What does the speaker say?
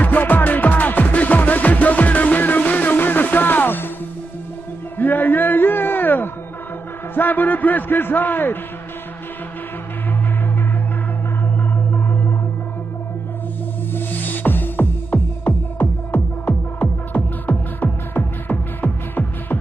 Your body bow. He's gonna get you with a style. Yeah, yeah, yeah. Time for the brisk side.